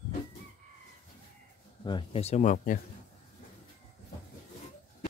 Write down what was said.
Rồi cây số 1 nha.